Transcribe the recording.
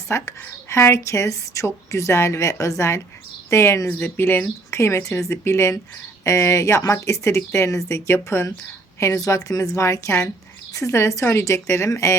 Herkes çok güzel ve özel. Değerinizi bilin, kıymetinizi bilin. Yapmak istediklerinizi yapın. Henüz vaktimiz varken. Sizlere söyleyeceklerim.